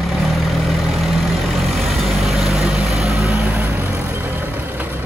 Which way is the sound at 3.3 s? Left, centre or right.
Right.